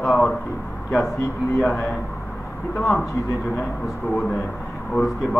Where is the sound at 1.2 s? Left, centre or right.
Left.